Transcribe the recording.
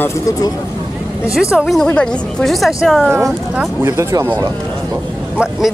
Un truc autour. Juste, oui, une rubalise. Faut juste acheter un. Ah ouais. Ou il y a peut-être eu un mort là. Je sais pas. Ouais, mais.